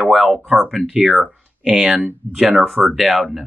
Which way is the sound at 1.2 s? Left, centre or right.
Centre.